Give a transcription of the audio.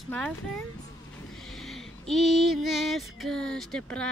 My friends. И днес ще правя.